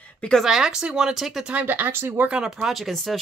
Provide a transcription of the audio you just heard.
Because I actually want to take the time to actually work on a project instead of